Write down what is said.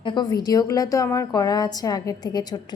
দেখো ভিডিওগুলো তো আমার করা আছে আগের থেকে, ছোট্ট।